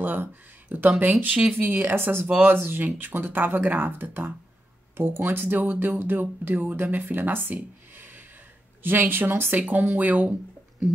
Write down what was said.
Eu também tive essas vozes, gente, quando eu tava grávida, tá? Pouco antes da minha filha nascer. Gente, eu não sei como eu